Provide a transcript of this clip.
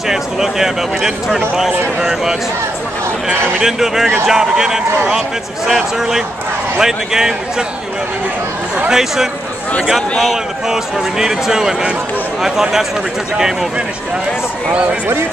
Chance to look at, but we didn't turn the ball over very much, and we didn't do a very good job of getting into our offensive sets early. Late in the game, we were patient. We got the ball into the post where we needed to, and then I thought that's where we took the game over. What do you